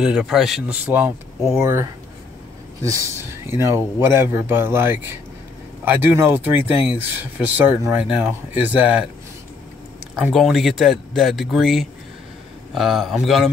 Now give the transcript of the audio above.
The depression slump or just, you know, whatever. But like, I do know three things for certain right now is that I'm going to get that degree. I'm going to